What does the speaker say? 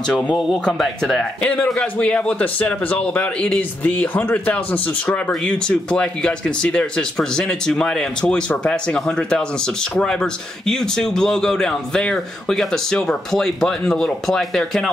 To them. We'll come back to that. In the middle, guys, we have what the setup is all about. It is the 100,000 subscriber YouTube plaque. You guys can see there it says presented to My Damn Toys for passing 100,000 subscribers. YouTube logo down there. We got the silver play button, the little plaque there. Cannot